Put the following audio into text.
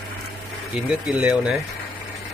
กินก็กินเร็วนะ